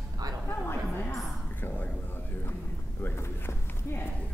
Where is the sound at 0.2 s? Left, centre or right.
Right.